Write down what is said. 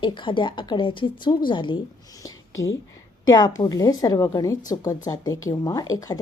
एखाद्या आकड्याची चूक झाली की त्यापुढले सर्व गणित चुकत जाते किंवा एखाद्या.